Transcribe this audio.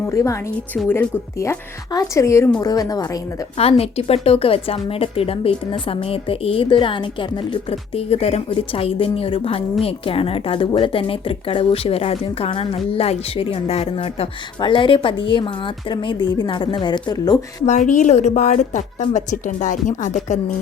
മുറിവാണ് ഈ ചൂരൽ കുത്തിയ ആ ചെറിയൊരു മുറിവെന്ന് പറയുന്നത്. ആ നെറ്റിപ്പട്ടമൊക്കെ വെച്ച് അമ്മയുടെ തിടം പേറ്റുന്ന സമയത്ത് ഏതൊരു ആനയ്ക്കായിരുന്നാലും ഒരു പ്രത്യേകതരം ഒരു ചൈതന്യം, ഒരു ഭംഗിയൊക്കെയാണ് കേട്ടോ. അതുപോലെ തന്നെ തൃക്കടവൂർ ശിവരാജും കാണാൻ നല്ല ഐശ്വര്യം ഉണ്ടായിരുന്നു കേട്ടോ. വളരെ പതിയെ മാത്രമേ ദേവി നടന്ന് വരത്തുള്ളൂ. വഴിയിൽ ഒരുപാട് തട്ടം വച്ചിട്ടുണ്ടായിരിക്കും. അതൊക്കെ.